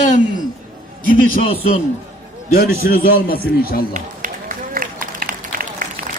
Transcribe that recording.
Gidiş olsun, dönüşünüz olmasın inşallah.